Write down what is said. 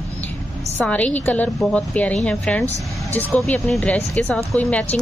सारे ही कलर बहुत प्यारे हैं फ्रेंड्स। जिसको भी अपनी ड्रेस के साथ कोई मैचिंग।